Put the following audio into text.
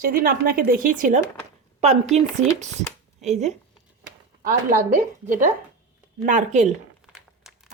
সেদিন আপনাকে দেখিয়েছিলাম পাম্পকিন সিডস, এই যে। আর লাগবে যেটা নারকেল।